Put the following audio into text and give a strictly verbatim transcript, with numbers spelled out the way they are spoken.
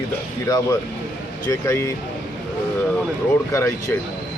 तीरावर जे काही अ, रोड करायचे आहेत.